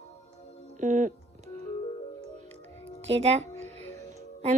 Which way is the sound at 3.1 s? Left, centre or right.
Centre.